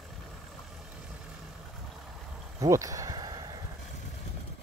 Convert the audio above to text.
Вот.